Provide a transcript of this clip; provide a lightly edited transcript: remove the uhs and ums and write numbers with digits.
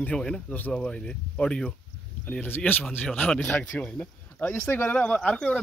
थियौँ होइन, जस्तो अब अहिले अडियो, अनि यसले चाहिँ यस भन्छ होला भन्ने लाग्थ्यो होइन। यस्तै गरेर अब अर्को एउटा।